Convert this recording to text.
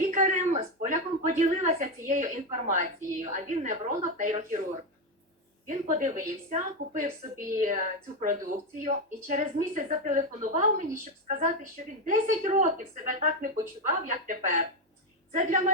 Лікарем, з поляком поділилася цією інформацією, а він невролог, нейрохірург. Він подивився, купив собі цю продукцію і через місяць зателефонував мені, щоб сказати, що він 10 років себе так не почував, як тепер. Це для мене.